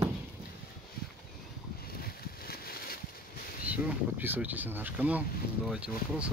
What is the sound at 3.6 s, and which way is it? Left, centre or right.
Speech, centre.